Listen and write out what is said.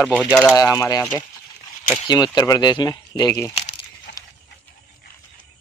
बहुत ज़्यादा आया हमारे यहाँ पे पश्चिम उत्तर प्रदेश में। देखिए।